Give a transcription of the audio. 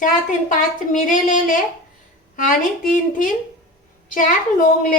4 3 5 मिरे लेले आणि 3 3 4 लोंग.